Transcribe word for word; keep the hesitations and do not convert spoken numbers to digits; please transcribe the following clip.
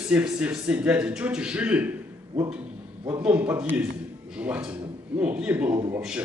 Все-все-все дяди и тети жили вот в одном подъезде, желательно. Ну, вот ей было бы вообще.